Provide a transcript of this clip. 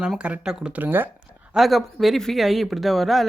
நம்ம கரெக்டாக கொடுத்துருங்க. அதுக்கப்புறம் வெரிஃபை ஆகி இப்படி தான் வரும். அதில்.